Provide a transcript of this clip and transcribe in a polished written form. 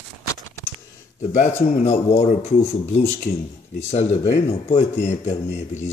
The bathroom were not waterproof with Blueskin. Les salles de bain n'ont pas été imperméabilisées.